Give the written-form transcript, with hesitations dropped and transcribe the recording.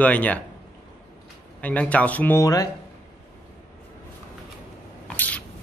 Cười nhỉ? Anh đang chào sumo đấy.